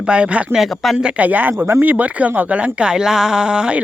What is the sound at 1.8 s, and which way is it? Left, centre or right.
Speech, right.